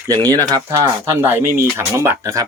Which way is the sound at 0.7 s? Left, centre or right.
Right.